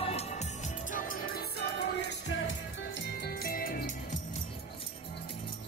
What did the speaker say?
Chciałbym być sobą jeszcze.